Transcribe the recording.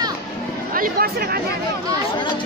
अलि बसेर।